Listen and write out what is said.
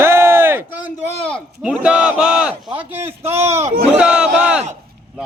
આતંકવાદ મુર્દાબાદ. પાકિસ્તાન મુર્દાબાદ.